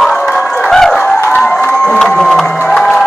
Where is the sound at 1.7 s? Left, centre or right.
Centre.